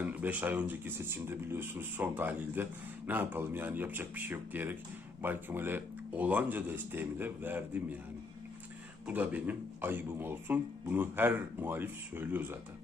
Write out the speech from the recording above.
5 ay önceki seçimde biliyorsunuz son tahlilde ne yapalım yani yapacak bir şey yok diyerek Bay Kemal'e olanca desteğimi de verdim yani. Bu da benim ayıbım olsun. Bunu her muhalif söylüyor zaten.